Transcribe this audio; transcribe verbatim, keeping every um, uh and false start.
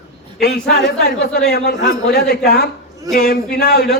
এই সাড়ে চার বছরে এমন কাম করে দেখতাম যে এমপি না হইল।